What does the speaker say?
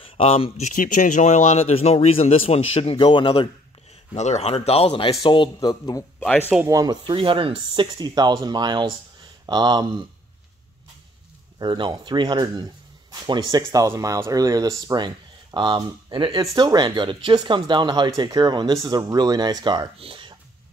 Just keep changing oil on it. There's no reason this one shouldn't go another 100,000. I sold one with 360,000 miles, or no, 326,000 miles earlier this spring. And it still ran good. It just comes down to how you take care of them. This is a really nice car.